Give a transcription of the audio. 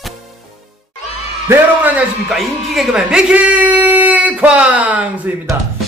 네, 여러분 안녕하십니까. 인기 개그맨 미키 광수입니다.